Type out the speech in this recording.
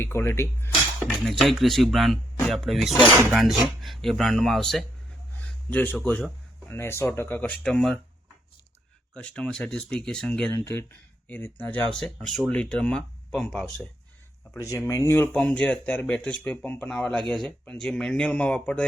Quality અને જય કૃષિ બ્રાન્ડ, જે આપણે વિશ્વાસુ બ્રાન્ડ છે, એ બ્રાન્ડમાં આવશે, જોઈ શકો છો. અને 100% customer satisfaction guaranteed, એ રીતના જ આવશે. અને 16 લીટરમાં પંપ આવશે. આપણે જે મેન્યુઅલ પંપ, જે અત્યારે battery spray pump પણ આવવા લાગ્યા છે, પણ જે મેન્યુઅલમાં વાપરતા.